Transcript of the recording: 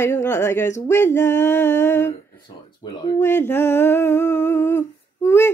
It doesn't go like that. It goes, Willow. No, it's not. It's Willow. Willow.